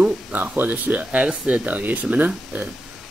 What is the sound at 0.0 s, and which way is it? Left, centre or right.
Speech, right.